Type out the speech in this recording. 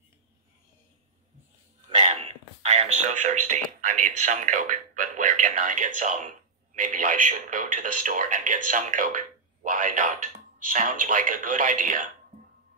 Man, I am so thirsty, I need some Coke, but where can I get some? Maybe I should go to the store and get some Coke. Why not? Sounds like a good idea.